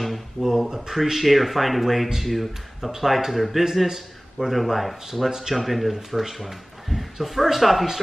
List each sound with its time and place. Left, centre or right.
0.0 s speech: centre
0.7 s a man's voice: centre
5.9 s speech: centre
6.3 s a man's voice: centre